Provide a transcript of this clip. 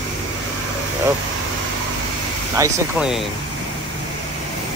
Yep. Nice and clean.